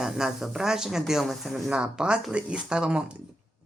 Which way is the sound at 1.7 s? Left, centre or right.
Centre.